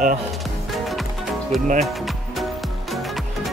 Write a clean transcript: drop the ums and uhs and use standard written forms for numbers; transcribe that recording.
Good night.